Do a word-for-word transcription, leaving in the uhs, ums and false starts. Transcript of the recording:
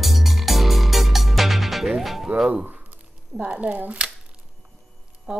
It's gross. Bite down.